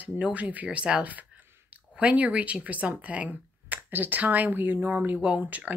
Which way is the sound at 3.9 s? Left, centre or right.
Right.